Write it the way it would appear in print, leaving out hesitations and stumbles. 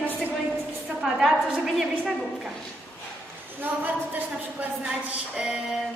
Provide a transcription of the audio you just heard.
11 listopada, to żeby nie wyjść na głupka. No warto też na przykład znać.